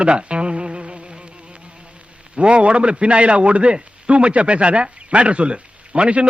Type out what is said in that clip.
உன் உடம்புல பினாயிலா ஓடுது. டூ மச்சா பேசாத, மேட்டர் சொல்லு. மனுஷன்.